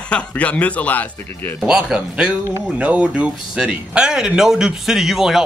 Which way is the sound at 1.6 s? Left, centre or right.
Centre.